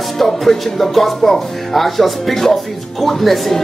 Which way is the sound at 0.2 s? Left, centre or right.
Centre.